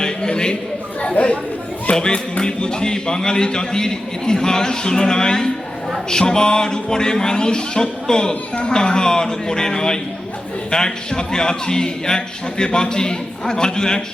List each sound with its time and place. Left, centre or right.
0.0 s a sound: left
1.2 s speech: left
1.9 s speech: left
8.3 s speech: left